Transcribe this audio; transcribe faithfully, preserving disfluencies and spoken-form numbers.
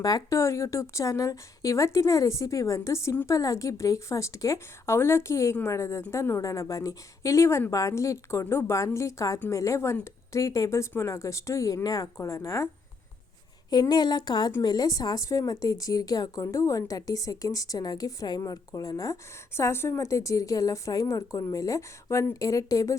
Back to our YouTube channel. ಇವತ್ತಿನ recipe ಬಂದು simple ಆಗಿ ಬ್ರೇಕ್ಫಾಸ್ಟ್ಗೆ ಅವಲಕ್ಕಿ ಹೇಗೆ ಮಾಡೋದಂತ ನೋಡೋಣ ಬನ್ನಿ. ಇಲ್ಲಿ ಒಂದು ಬಾಣಲಿ ಇಟ್ಕೊಂಡು ಬಾಣಲಿ ಕಾದ್ಮೇಲೆ ಒಂದು three table spoon ಆಗೋಷ್ಟು ಎಣ್ಣೆ ಹಾಕ್ಕೊಳ್ಳೋಣ. ಎಣ್ಣೆ ಎಲ್ಲ ಕಾದ್ಮೇಲೆ ಸಾಸಿವೆ ಮತ್ತು ಜೀರಿಗೆ ಹಾಕ್ಕೊಂಡು ಒಂದು ತರ್ಟಿ ಸೆಕೆಂಡ್ಸ್ ಚೆನ್ನಾಗಿ ಫ್ರೈ ಮಾಡ್ಕೊಳ್ಳೋಣ. ಸಾಸಿವೆ ಮತ್ತು ಜೀರಿಗೆ ಎಲ್ಲ ಫ್ರೈ ಮಾಡ್ಕೊಂಡ್ಮೇಲೆ ಒಂದು ಎರಡು ಟೇಬಲ್.